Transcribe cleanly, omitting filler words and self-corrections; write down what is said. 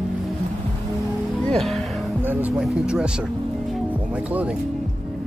Yeah, that is my new dresser for my clothing.